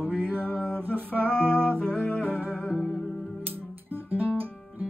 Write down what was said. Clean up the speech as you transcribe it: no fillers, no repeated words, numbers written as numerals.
Glory of the Father.